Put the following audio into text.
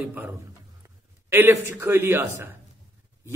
پرُن۔ الف چھِ خٲلی آسان۔